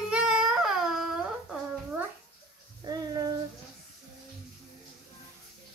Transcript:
No.